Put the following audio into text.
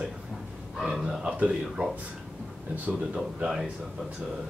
And after that it rots, and so the dog dies. But